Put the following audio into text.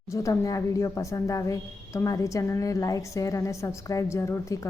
જો તમને આ વિડીયો પસંદ આવે તો મારી ચેનલને લાઇક, શેર અને સબસ્ક્રાઈબ જરૂરથી.